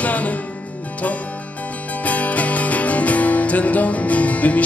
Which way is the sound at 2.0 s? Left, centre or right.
Left.